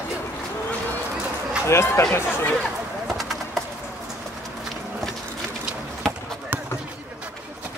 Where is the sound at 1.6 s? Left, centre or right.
Left.